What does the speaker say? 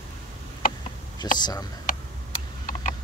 Just some.